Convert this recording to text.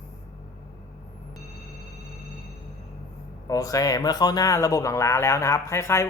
โอเค เมื่อเข้าหน้าระบบหลังร้านแล้วนะครับ ให้ใคร